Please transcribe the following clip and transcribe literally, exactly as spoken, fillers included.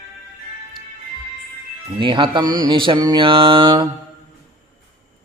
నిహతం నిశమ్య.